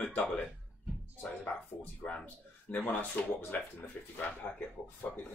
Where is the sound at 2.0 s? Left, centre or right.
Left.